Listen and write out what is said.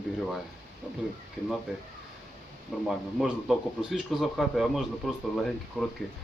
Обігріває. Тобто кімнати нормально. Можна туди окопну свічку запхати, а можна просто легенький короткий.